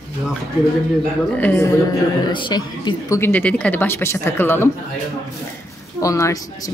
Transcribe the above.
Yakup geleceğim diye zorladım. Biz bugün de dedik hadi baş başa takılalım. Onlar şimdi.